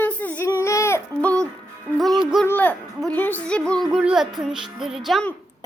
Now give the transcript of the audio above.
Bugün sizi bulgurla tanıştıracağım.